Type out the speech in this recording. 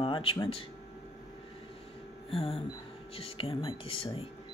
Enlargement. Just going to make this a